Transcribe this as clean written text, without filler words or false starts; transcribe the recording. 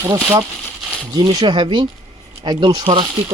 পুরো সফট জিনিসও হেভি, একদম সরাসরি।